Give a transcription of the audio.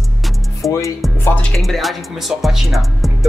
foi o fato de que a embreagem começou a patinar. Então